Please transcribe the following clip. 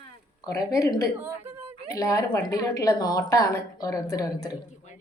കുറേ പേരുണ്ട്. എല്ലാവരും വണ്ടിയിലോട്ടുള്ള നോട്ടാണ് ഓരോരുത്തരോരുത്തരും.